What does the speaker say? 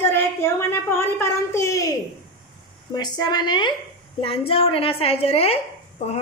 କେଉଁମାନେ ପହଁରି ପାରନ୍ତି? ମତ୍ସ୍ୟମାନେ ଲାଞ୍ଜ ଓ ଡେଣା ସାହାଯ୍ୟରେ।